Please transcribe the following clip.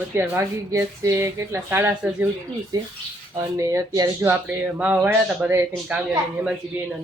અત્યારે વાગી ગયા છે કેટલા, 6:30 જેવું થયું છે. અને અત્યારે જો આપણે માવા વાળ્યા હતા બધા, કાવ્ય અને હેમાંશી બેન.